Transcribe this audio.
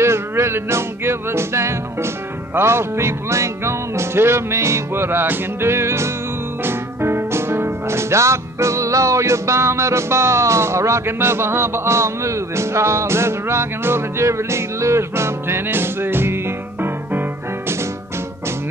Just really don't give a damn. 'Cause people ain't gonna tell me what I can do. A doctor, lawyer, bomb at a bar, a rockin' mother humper, or movie star. That's a rock and rollin' Jerry Lee Lewis from Tennessee.